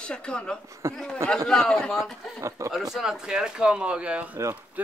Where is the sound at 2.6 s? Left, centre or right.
Right.